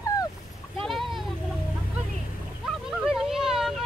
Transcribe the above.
لا لا لا لا، كلي. لحظة لحظة.